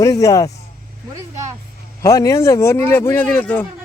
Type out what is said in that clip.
মরিচ গাছ। মরিচ গাছ। হ্যাঁ, নিয়ে যাবো, নিলে বুঝা দিলে তো।